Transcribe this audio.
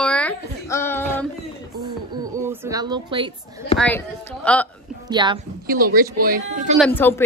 Ooh, so we got little plates. All right. Yeah, he a little rich boy. He's from them Topic.